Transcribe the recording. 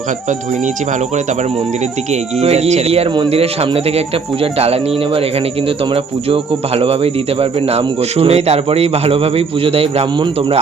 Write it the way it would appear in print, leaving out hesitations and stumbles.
হাত পা ধুয়ে নিয়েছি ভালো করে, তারপর মন্দিরের দিকে এগিয়ে যাচ্ছে। গিয়ে আর মন্দিরের সামনে থেকে একটা পূজার ডালা নিয়ে নেবার। এখানে কিন্তু তোমরা পুজো খুব ভালোভাবেই দিতে পারবে, নাম শুনেই তারপরেই ভালোভাবেই পুজো দেয় ব্রাহ্মণ। তোমরা।